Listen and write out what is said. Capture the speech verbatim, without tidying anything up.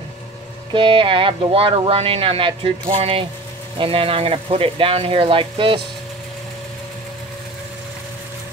Okay, I have the water running on that two twenty, and then I'm gonna put it down here like this.